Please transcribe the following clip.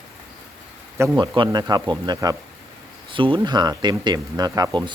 จังหวัดก่อนนะครับผมนะครับ05เต็มๆนะครับผม